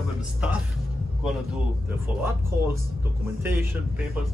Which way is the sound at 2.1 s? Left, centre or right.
Centre.